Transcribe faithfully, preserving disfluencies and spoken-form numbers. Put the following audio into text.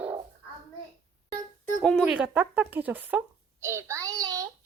꼬물이가 딱딱해졌어? 애벌레.